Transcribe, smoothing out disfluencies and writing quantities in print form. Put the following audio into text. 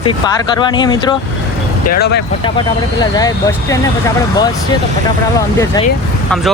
પાર કરવાની છે મિત્રો. તો હેડો ભાઈ, ફટાફટ આપણે પેલા જાય બસ સ્ટેન્ડ ને પછી આપણે બસ છે, તો ફટાફટ હાલો અંદર જઈએ. આમ જો.